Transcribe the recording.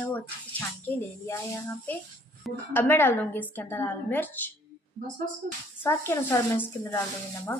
वो अच्छे से छान के ले लिया है यहाँ पे। अब मैं डाल दूंगी इसके अंदर लाल मिर्च, स्वाद के अनुसार मैं इसके अंदर डाल दूंगी नमक।